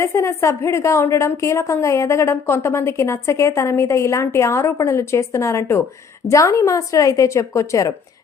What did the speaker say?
జనసేన సభ్యుడిగా ఉండడం, కీలకంగా ఎదగడం కొంతమందికి నచ్చకే తన మీద ఇలాంటి ఆరోపణలు చేస్తున్నారంటూ జానీ మాస్టర్ అయితే చెప్పుకొచ్చారు.